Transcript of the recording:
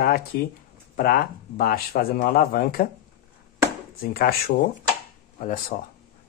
Aqui para baixo, fazendo uma alavanca. Desencaixou, olha só.